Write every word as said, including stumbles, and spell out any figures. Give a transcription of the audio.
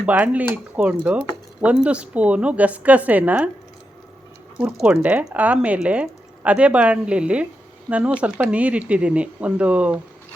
ಬಾಣಲಿ ಇಟ್ಕೊಂಡು ಒಂದು ಸ್ಪೂನು ಗಸಗಸೆನ ಹುರ್ಕೊಂಡೆ. ಆಮೇಲೆ ಅದೇ ಬಾಣಲಿಲಿ ನಾನು ಸ್ವಲ್ಪ ನೀರಿಟ್ಟಿದ್ದೀನಿ, ಒಂದು.